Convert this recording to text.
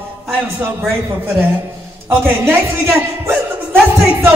I am so grateful for that. Okay, next we got, let's take